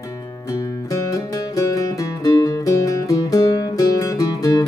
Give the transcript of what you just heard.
(no speech)